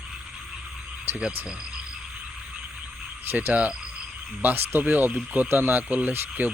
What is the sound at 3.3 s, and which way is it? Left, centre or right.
Speech, right.